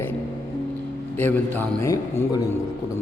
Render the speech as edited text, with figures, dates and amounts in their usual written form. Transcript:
தேவன் தாமே உங்களை உங்கள் குடும்ப.